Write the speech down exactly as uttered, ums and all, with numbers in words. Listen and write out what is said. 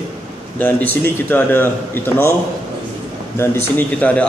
Dan di sini kita ada etanol dan di sini kita ada.